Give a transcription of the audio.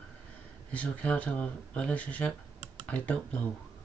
Is your character a relationship? I don't know.